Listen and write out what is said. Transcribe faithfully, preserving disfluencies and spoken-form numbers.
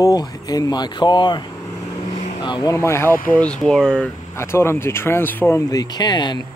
In my car, uh, one of my helpers were, I told him to transform the can.